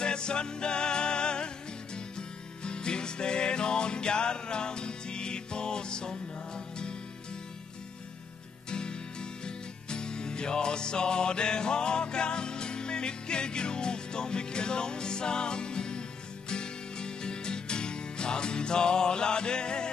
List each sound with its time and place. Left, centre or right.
0.0 s music: left
8.6 s music: left